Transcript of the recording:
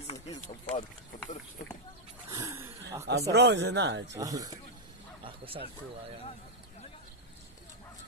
Isto par potrčao. A bronze znači. Ako sad kula, ja.